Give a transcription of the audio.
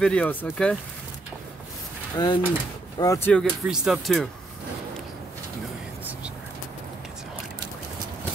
Videos, okay? And or else you'll get free stuff too. Million subscribers. Gets 100.